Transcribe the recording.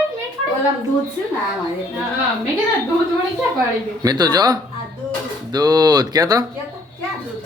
ઓલામાં દૂધ છે ને આમાં એટલે. હા, મેં કીધું દૂધ વળી ક્યાં પાડી ગયું? મેં તો જો. આ દૂધ. દૂધ કે તો. ક્યાં દૂધ?